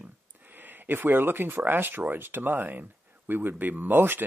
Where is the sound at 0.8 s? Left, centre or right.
Right.